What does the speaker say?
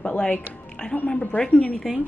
But like, I don't remember breaking anything.